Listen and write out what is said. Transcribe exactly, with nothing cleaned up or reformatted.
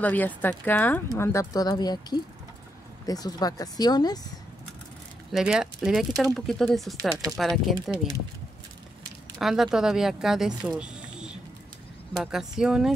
Todavía está acá, anda todavía aquí de sus vacaciones. Le voy a, le voy a quitar un poquito de sustrato para que entre bien. Anda todavía acá de sus vacaciones.